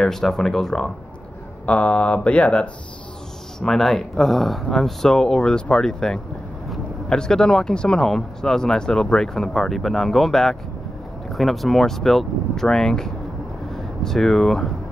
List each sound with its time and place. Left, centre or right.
0.0 s speech: centre
1.7 s speech: left
3.5 s speech: centre